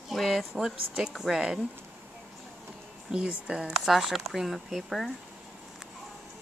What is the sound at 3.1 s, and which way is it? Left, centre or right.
Speech, centre.